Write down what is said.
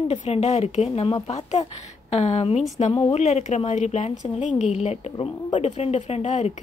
டிஃப்ரெண்ட்டாக இருக்குது. நம்ம பார்த்த மீன்ஸ் நம்ம ஊரில் இருக்கிற மாதிரி பிளான்ட்ஸுங்களே இங்கே இல்லை. ரொம்ப டிஃப்ரெண்ட் டிஃப்ரெண்ட்டாக இருக்குது.